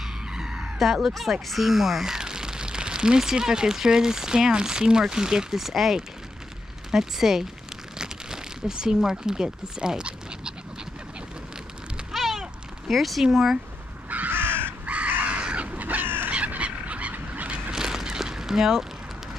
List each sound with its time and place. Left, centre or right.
0.3 s frog: centre
1.0 s speech: centre
12.1 s cat: centre
13.2 s speech: centre
14.1 s crow: right
14.9 s crow: right
16.3 s fowl: right
17.6 s a sound: centre